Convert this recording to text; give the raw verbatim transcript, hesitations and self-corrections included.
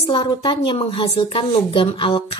Larutan yang menghasilkan logam alkali.